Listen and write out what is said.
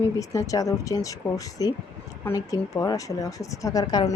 আমি বিছনার চাদর চেঞ্জ করছি অনেকদিন পর, আসলে অসুস্থ থাকার কারণে।